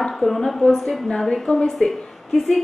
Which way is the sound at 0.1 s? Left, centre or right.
Centre.